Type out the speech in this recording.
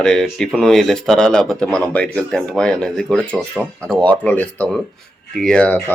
మరి టిఫిన్ వీళ్ళు ఇస్తారా లేకపోతే మనం బయటికి వెళ్ళి తింటామా అనేది కూడా చూస్తాం. అంటే హోటల్లో ఇస్తాము, టీ.